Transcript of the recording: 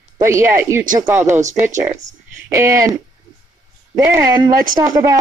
But yet you took all those pictures. And then let's talk about